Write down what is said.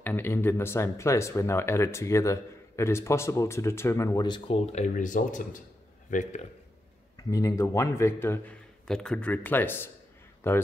and end in the same place when they are added together, it is possible to determine what is called a resultant vector, meaning the one vector that could replace those.